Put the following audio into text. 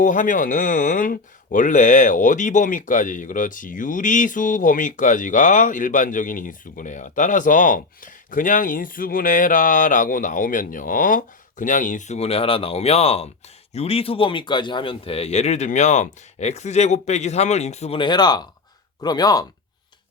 하면은 원래 어디 범위까지? 그렇지. 유리수 범위까지가 일반적인 인수분해야. 따라서 그냥 인수분해해라 라고 나오면요. 그냥 인수분해하라 나오면 유리수 범위까지 하면 돼. 예를 들면 x제곱 빼기 3을 인수분해해라. 그러면